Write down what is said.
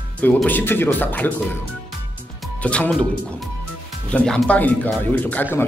그리고 또 시트지로 싹 바를 거예요. 저 창문도 그렇고. 우선 이 안방이니까 여기를 좀 깔끔하게.